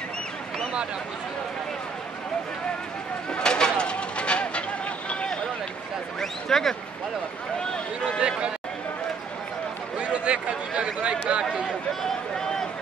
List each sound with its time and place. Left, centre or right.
3.3 s a sound: left
5.1 s run: left
6.5 s speech: centre
9.9 s speech: right